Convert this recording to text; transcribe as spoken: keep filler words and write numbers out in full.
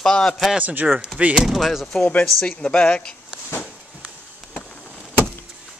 Five passenger vehicle, has a full bench seat in the back.